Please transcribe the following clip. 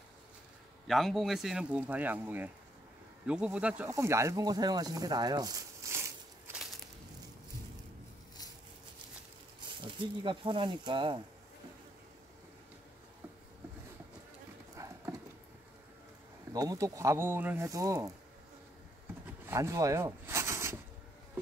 양봉에 쓰이는 보온판이 양봉에. 요거보다 조금 얇은 거 사용하시는 게 나아요. 끼기가 편하니까. 너무 또 과보온을 해도 안 좋아요.